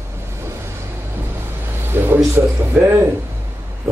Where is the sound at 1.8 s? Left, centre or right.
Right.